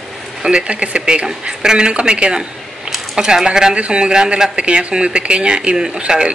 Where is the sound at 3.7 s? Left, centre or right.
Right.